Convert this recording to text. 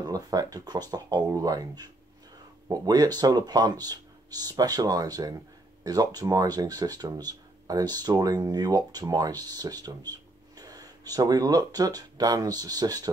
Effect across the whole range. What we at Solarplants specialise in is optimising systems and installing new optimised systems. So we looked at Dan's system.